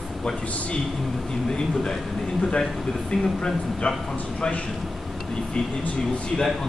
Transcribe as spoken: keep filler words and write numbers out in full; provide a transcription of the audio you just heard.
What you see in the, in the input data. And the input data will be the fingerprint and drug concentration that you feed in. So you will see that on.